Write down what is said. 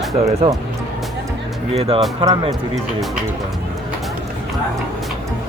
그래서 위에다가 카라멜 drizzle을 뿌릴 거예요.